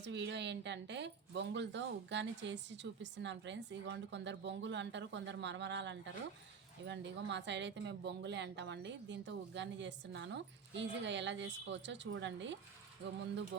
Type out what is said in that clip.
Video ఏంటంటే బొంగులతో ఉగ్గాని చేసి చూపిస్తున్నాను ఫ్రెండ్స్. ఇగోండి, కొందరు బొంగులు అంటారు, కొందరు మరమరాలు అంటారు. ఇవ్వండి, ఇగో మా సైడ్ అయితే మేము బొంగులే అంటామండి. దీంతో ఉగ్గాని చేస్తున్నాను. ఈజీగా ఎలా చేసుకోవచ్చో చూడండి. ఇగో ముందు.